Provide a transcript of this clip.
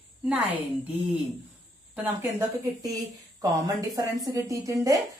19. ഇപ്പൊ നമുക്ക് എന്തൊക്കെ കിട്ടി? കോമൺ ഡിഫറൻസ് കിട്ടിയിട്ടുണ്ട്.